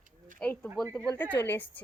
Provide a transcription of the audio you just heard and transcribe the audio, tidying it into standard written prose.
এই তো বলতে বলতে চলে এসছে।